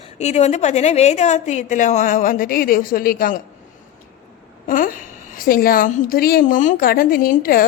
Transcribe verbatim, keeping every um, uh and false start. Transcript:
இது வந்து பார்த்தீங்கன்னா வேதாத்திரியத்தில் வந்துட்டு இது சொல்லியிருக்காங்க. சரிங்களா? துரியமும் கடந்து நின்ற.